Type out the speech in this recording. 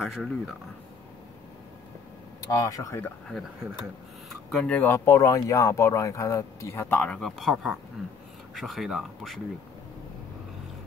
还是绿的啊？啊，是黑的，黑的，黑的，黑的，跟这个包装一样，包装你看它底下打着个泡泡，是黑的，不是绿的。